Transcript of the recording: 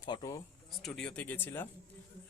Photo স্টুডিওতে গেছিলাম।